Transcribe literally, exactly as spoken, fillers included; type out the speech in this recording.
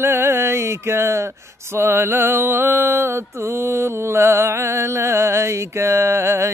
Alaika, salawatullah alaika.